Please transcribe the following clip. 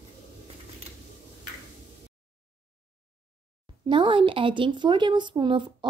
Now I'm adding 4 tablespoons of